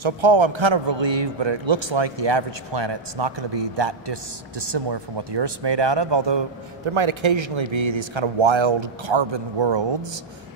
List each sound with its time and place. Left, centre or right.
0.0 s a man's voice: right
6.9 s speech: right